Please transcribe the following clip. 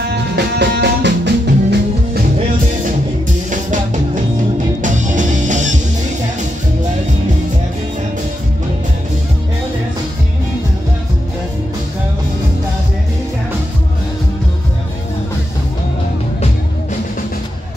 Eu desço empinando a bunda, subo pra cima, cabelo e quebro pro ladinho, quebro na do lado. Eu desço empinando a bunda, subo o cabelo e quebro pro ladinho, quebro na do lado.